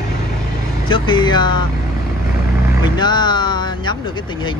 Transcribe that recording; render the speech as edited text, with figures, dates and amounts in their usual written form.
Trước khi mình đã nhắm được cái tình hình.